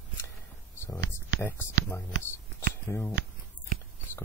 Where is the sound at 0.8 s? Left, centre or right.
Left.